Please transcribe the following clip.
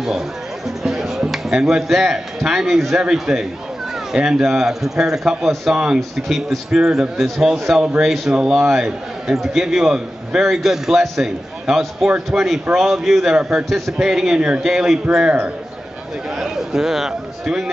And with that, timing is everything. And I prepared a couple of songs to keep the spirit of this whole celebration alive and to give you a very good blessing. Now it's 420 for all of you that are participating in your daily prayer. Yeah. Doing